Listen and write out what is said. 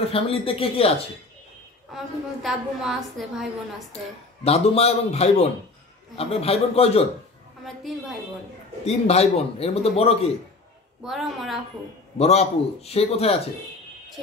ফ্যামিলিতে কে কে আছে? আমার ফ্যামিলিতে আব্বু মা আছে, ভাই বোন আছে। দাদু মা এবং ভাই বোন। আপনার ভাই বোন কয়জন? আমরা তিন ভাই বোন। তিন ভাই বোন, এর মধ্যে বড় কে? বড় আমার আপু। বড় আপু, সে কোথায় আছে?